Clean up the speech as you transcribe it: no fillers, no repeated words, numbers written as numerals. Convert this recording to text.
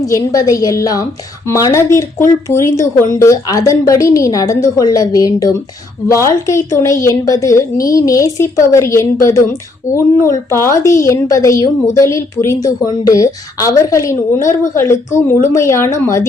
என்பதையெல்லாம் மனதிற்குள் புரிந்து கொண்டு அதன்படி நீ நடந்து கொள்ள வேண்டும். வாழ்க்கை துணை என்பது நீ நேசிப்பவர் என்பதும் உன்னுள் பாதி என்பதையும் முதலில் புரிந்து கொண்டு அவர்களின் உணர்வுகளுக்கு முழுமையான மதிப்பு.